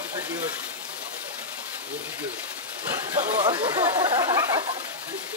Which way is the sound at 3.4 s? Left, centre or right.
Centre.